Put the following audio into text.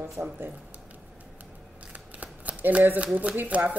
On something. And there's a group of people I feel